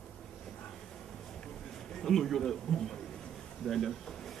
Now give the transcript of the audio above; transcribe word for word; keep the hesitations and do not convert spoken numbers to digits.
А ну, Юра, буди. Дай ляж.